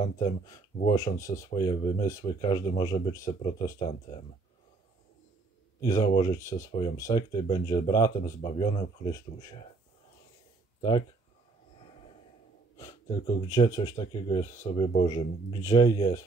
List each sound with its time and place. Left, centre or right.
0.0 s speech: centre
5.8 s speech: centre
10.8 s speech: centre
13.1 s speech: centre